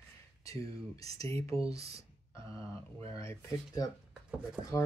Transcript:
to Staples, where I picked up the card.